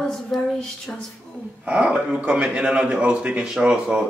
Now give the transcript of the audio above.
It was very stressful. How? People coming in and out the house taking showers, so.